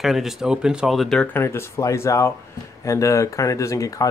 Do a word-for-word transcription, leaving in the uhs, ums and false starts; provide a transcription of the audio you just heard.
Kind of just open, so all the dirt kind of just flies out and uh, kind of doesn't get caught.